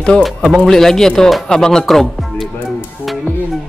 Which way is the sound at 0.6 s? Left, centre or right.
Centre.